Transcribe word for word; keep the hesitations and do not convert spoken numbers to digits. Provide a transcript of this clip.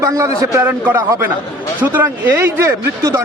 বাংলাদেশে প্রেরণ করা হবে না। সুতরাং এই যে মৃত্যুদণ্ড।